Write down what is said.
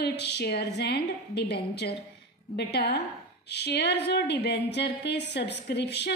Its shares and debenture. बेटा, shares और debenture के सब्सक्रिप्शन।